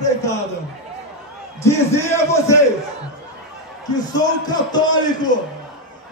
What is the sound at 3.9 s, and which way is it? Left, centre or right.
A man's voice, centre.